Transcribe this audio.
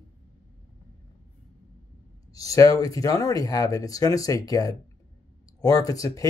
So if you don't already have it, it's going to say get, or if it's a paid